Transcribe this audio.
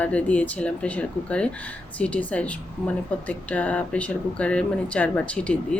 দিয়েছিলাম প্রেশার কুকারে city size, মানে প্রত্যেকটা প্রেশার কুকারে মানে চারবার ছিটি দিয়ে।